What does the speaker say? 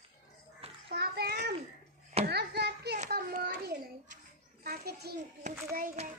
पापा, हम हाथ रख के का मारी नहीं, ताकि चींग टूट गई।